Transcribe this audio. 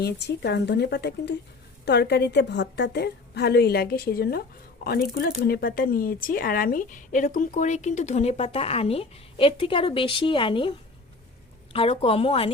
নিয়েছি, কারণ ধনেপাতা কিন্তু তরকারিতে ভর্তাতে ভালোই লাগে, সেজন্য অনেকগুলো ধনেপাতা নিয়েছি। আর আমি এরকম করে কিন্তু ধনেপাতা আনি, এর থেকে আরও বেশি আনি, আরও কমও আনি।